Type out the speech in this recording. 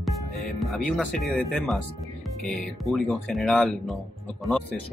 Había una serie de temas que el público en general no conoce.